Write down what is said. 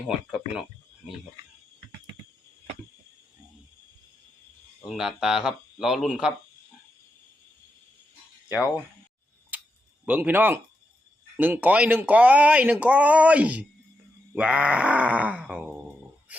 หดครับพี่น้องนี่ครับ เบิ่งหน้าตาครับรอรุ่นครับ เจ้า เบิ่งพี่น้อง หนึ่งก้อยหนึ่งก้อยหนึ่งก้อย ว้าว